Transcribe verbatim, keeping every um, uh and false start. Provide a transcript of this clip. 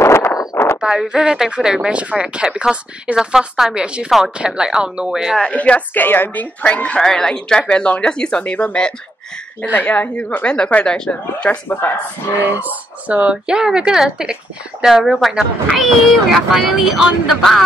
Yeah. But we're very, very thankful that we managed to find a cab because it's the first time we actually found a cab like out of nowhere. Yeah, if you are scared you are being pranked, right? Like you drive very long, just use your neighbor map. And like yeah, he went the correct direction. Drive super fast. Yes. So yeah, we're gonna take the, the rail bike now. Hi, we are finally on the bus.